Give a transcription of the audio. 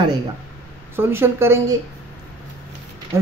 रहेगा। सॉल्यूशन करेंगे।